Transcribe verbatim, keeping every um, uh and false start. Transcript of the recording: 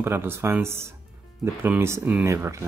Para los fans de Promised Neverland.